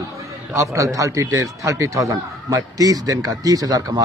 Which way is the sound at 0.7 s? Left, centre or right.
Right.